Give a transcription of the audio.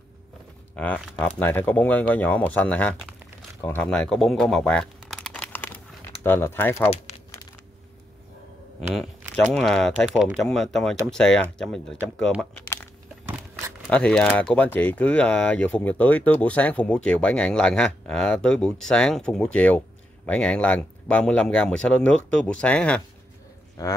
Hộp này thì có 4 cái gói nhỏ màu xanh này ha. Còn hộp này có 4 gói màu bạc. Tên là Thái Phong. Chống Thái Phôm chấm C chấm com á. Đó thì cô bác anh chị cứ vừa phun vừa tưới, tưới buổi sáng phun buổi chiều 7 ngày một lần ha. Tưới buổi sáng phun buổi chiều 7 ngày một lần, 35 gram 16 lít nước tưới buổi sáng ha.